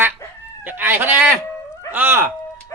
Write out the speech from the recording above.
อยากอายเขาแน่เออ